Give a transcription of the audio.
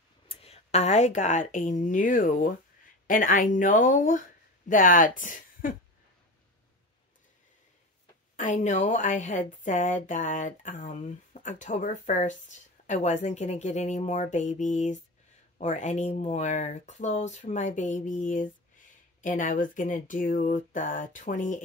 I got a new, and I know that I know I had said that October 1st, I wasn't going to get any more babies or any more clothes for my babies. And I was going to do the 28.